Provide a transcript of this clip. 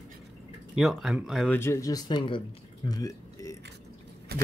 You know, I legit just think.